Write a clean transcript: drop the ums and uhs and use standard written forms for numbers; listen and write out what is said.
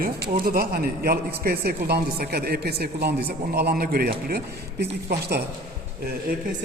Orada da hani XPS kullandıysak ya da EPS kullandıysak onun alanına göre yapılıyor. Biz ilk başta EPS.